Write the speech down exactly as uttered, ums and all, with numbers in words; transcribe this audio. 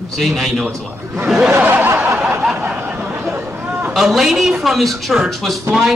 See, now you know it's a lie. A lady from his church was flying.